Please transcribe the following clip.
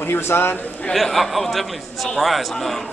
When he resigned? Yeah, I was definitely surprised, and